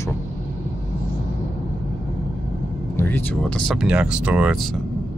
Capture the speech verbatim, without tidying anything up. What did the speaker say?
Ну, видите, вот особняк строится.